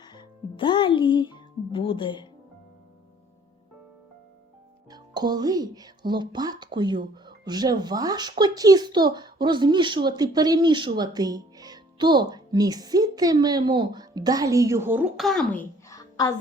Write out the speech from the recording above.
Далі буде. Коли лопаткою вже важко тісто розмішувати, перемішувати, то міситимемо далі його руками. А